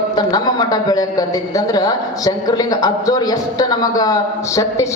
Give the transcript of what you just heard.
ನಮ್ಮ ಮಠ ಬೆಳೆಯಕತ್ತಿತ್ತಂದ್ರ ಶಂಕರಲಿಂಗ ಅಜ್ಜೋರ್ ಎಷ್ಟು ನಮಗ ಶಕ್ತಿ.